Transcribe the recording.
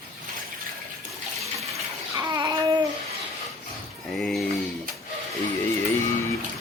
Ei, ei, ei, ei.